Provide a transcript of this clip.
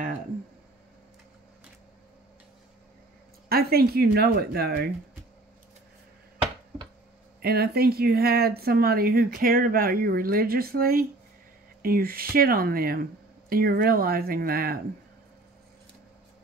I think you know it, though. And I think you had somebody who cared about you religiously, and you shit on them. And you're realizing that.